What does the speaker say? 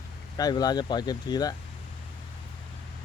ใกล้เวลาจะปล่อยเต็มทีแล้ว